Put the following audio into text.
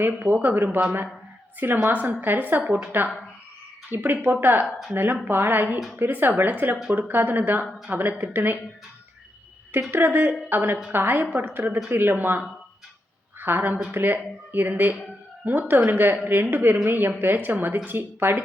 போக விரும்பாம சில மாதம் தரிசா போட்டுட்டான். இப்படி போட்டால் நிலம் பாழாகி பெருசாக விளைச்சலை கொடுக்காதுன்னு தான் அவனை திட்டுனேன். திட்டுறது அவனை காயப்படுத்துறதுக்கு இல்லைம்மா. ஆரம்பத்தில் இருந்தே மூத்தவனுங்க ரெண்டு பேருமே என் பேச்சை மதித்து.